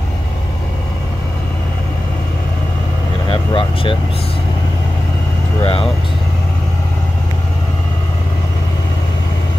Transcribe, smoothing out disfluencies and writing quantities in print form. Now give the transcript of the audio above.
We're gonna have rock chips throughout.